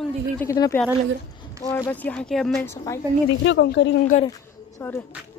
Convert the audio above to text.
देख रही थे कितना प्यारा लग रहा है। और बस यहाँ के अब मैं सफाई करनी है, देख रहे हो कंकर ही कंकर है सारे।